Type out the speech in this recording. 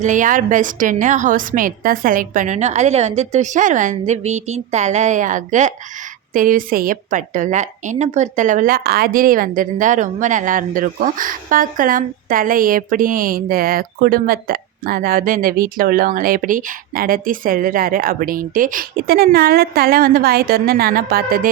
இதில் யார் பெஸ்ட்டுன்னு ஹவுஸ்மேட் தான் செலக்ட் பண்ணணும். அதில் வந்து துஷார் வந்து வீட்டின் தலையாக தெரிவு செய்யப்பட்டுள்ளார். என்னை பொறுத்தளவில் ஆதிரை வந்திருந்தால் ரொம்ப நல்லா இருந்திருக்கும். பார்க்கலாம் தலை எப்படி இந்த குடும்பத்தை, அதாவது இந்த வீட்டில் உள்ளவங்களை எப்படி நடத்தி செல்கிறாரு அப்படின்ட்டு. இத்தனை நாளாக தலை வந்து வாய் திறந்து நானாக பார்த்ததே.